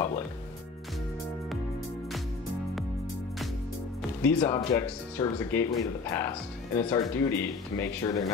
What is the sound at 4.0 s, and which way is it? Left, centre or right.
Speech, centre.